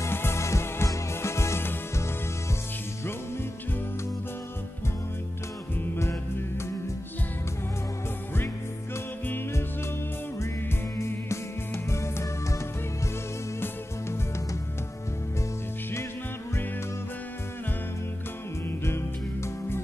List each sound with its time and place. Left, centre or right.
0.0 s music: left
8.9 s music: left
11.0 s music: left
18.9 s music: left